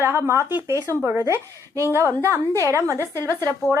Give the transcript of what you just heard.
மாற்றி பேசும் பொழுது நீங்கள் வந்து அந்த இடம் வந்து செல்வ சிறப்போட.